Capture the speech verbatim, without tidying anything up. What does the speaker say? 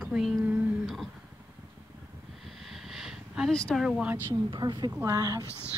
Queen. I just started watching Perfect Laughs.